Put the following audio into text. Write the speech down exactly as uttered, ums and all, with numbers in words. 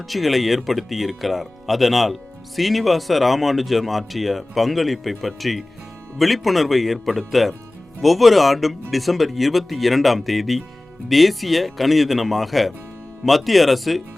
புரட்சிகளை ஏற்படுத்தி இருக்கிறார். அதனால் சீனிவாச ராமானுஜம் ஆற்றிய பங்களிப்பை பற்றி விழிப்புணர்வை ஏற்படுத்த ஒவ்வொரு ஆண்டும் டிசம்பர் இருபத்தி இரண்டாம் தேதி தேசிய கணித தினமாக மத்திய அரசு.